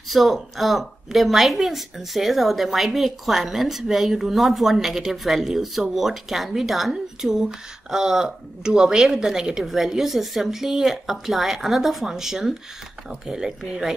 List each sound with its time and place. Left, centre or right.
0.1 s speech: centre